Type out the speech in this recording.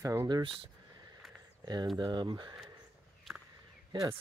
Founders. And yeah,